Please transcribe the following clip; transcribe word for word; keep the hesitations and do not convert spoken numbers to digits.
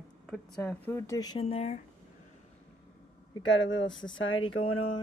Put a food dish in there. We got a little society going on.